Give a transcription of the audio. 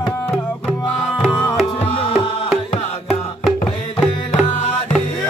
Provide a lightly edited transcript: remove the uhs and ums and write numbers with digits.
Kowa.